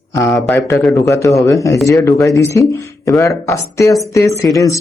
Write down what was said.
পাইপটাকে ঢুকাতে হবে। এই যে ঢুকাই দিছি। এবার আস্তে আস্তে সিরিঞ্জ।